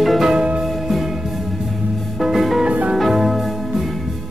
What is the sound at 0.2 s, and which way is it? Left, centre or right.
Music, centre.